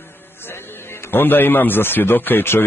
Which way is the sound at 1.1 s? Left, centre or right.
Left.